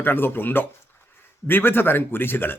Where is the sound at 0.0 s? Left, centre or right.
Left.